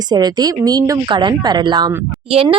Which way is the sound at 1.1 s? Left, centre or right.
Right.